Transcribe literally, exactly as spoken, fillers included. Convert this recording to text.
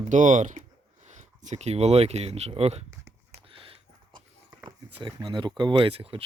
Це який великий він же. Ох. І це як в мене рукавиці, хоч.